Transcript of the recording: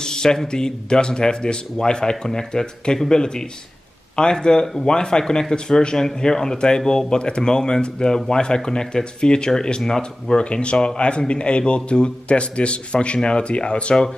70 doesn't have this Wi-Fi connected capabilities. I have the Wi-Fi connected version here on the table, but at the moment the Wi-Fi connected feature is not working, so I haven't been able to test this functionality out. So